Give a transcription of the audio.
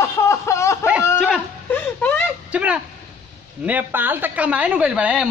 ए, चुप रह, चुप रह। नेपाल त कमाए नु गइल बड़े।